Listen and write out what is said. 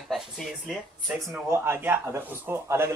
इसलिए सेक्स में वो आ गया। अगर उसको अलग।